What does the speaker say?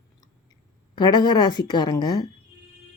கடகராசிக்காரங்க.